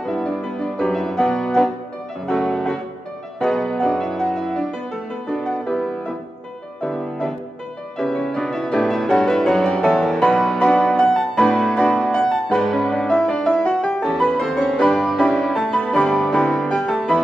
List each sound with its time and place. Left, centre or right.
0.0 s music: centre
6.9 s music: centre
10.6 s music: centre
13.5 s music: left